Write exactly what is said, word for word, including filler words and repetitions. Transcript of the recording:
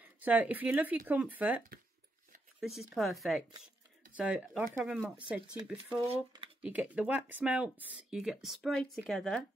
So if you love your comfort, this is perfect. So like I said to you before, you get the wax melts, you get the spray together.